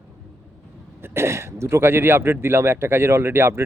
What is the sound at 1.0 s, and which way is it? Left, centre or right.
Speech, right.